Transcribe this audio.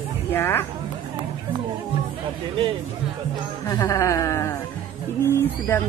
Ya. Ini sedang.